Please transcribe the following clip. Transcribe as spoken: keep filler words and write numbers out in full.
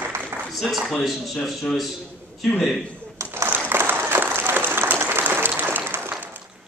Sixth place in Chef's Choice, Hugh Haven.